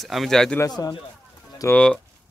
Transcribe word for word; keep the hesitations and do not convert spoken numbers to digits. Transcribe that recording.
আমি জাহিদুল হাসান। তো।